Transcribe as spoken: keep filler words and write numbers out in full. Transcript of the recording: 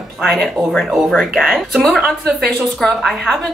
Applying it over and over again. So moving on to the facial scrub, I have been